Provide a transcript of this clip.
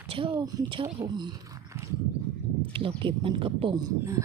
ชะอมชะอม เราเก็บมันก็ป่งนะ